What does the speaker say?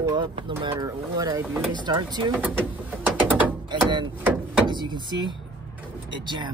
Up no matter what I do to start to, and then as you can see, it jams.